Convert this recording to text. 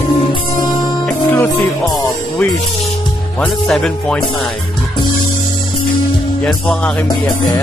Exclusive of Wish 107.9. Yan po ang aking BFF.